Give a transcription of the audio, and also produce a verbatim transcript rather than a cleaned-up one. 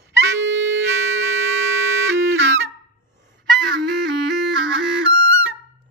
(no speech)